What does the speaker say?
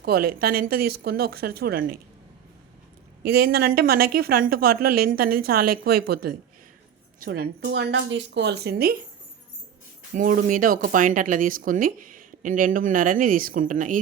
తను ఎంత తీసుకుందో ఒకసారి చూడండి. ఇదేంటంటే మనకి ఫ్రంట్ పార్ట్లో లెంత్ అనేది చాలా ఎక్కువ అయిపోతుంది. చూడండి, 2.5 తీసుకోవాల్సింది 3 మీద ఒక పాయింట్ అట్లా తీసుకుంది. నేను 2.5 తీసుకుంటున్నా.